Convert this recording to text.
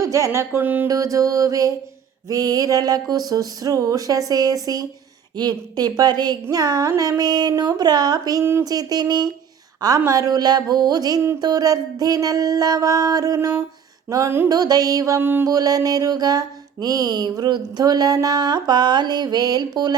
జనకుండు జూవే వీరలకు శుశ్రూష చేసి ఇట్టి పరిజ్ఞానమేను ప్రాపించి తిని అమరుల భూజింతురర్ధినల్లవారును నొండు దైవంబుల నెరుగ నీ వృద్ధుల నా పాలి వేల్పుల.